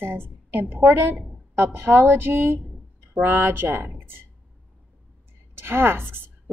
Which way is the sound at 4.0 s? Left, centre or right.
Right.